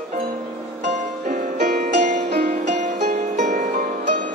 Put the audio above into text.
(no speech)